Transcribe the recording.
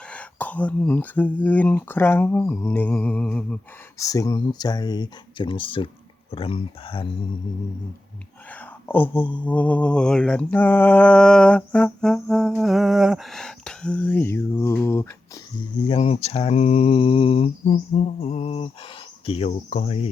ค่อนคืนครั้งหนึ่ง ซึ้งใจจนสุดรำพัน โอละนา เธออยู่เคียงฉัน เกี่ยวก้อย